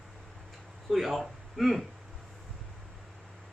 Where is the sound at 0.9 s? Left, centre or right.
Centre.